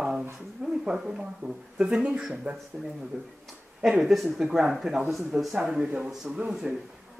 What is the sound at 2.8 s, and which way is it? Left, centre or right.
Speech, right.